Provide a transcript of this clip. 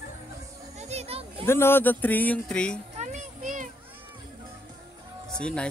Daddy, down there. Don't know, the tree, yung tree. Mommy, here. See, nice.